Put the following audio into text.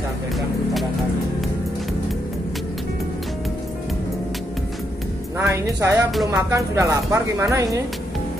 Sampaikan kepada kami. Nah, ini saya belum makan sudah lapar, gimana ini?